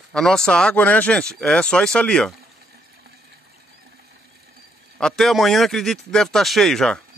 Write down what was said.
A nossa água, né, gente? É só isso ali, ó. Até amanhã acredito que deve estar cheio já.